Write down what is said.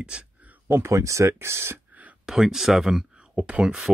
1.6, 0.7 or 0.4.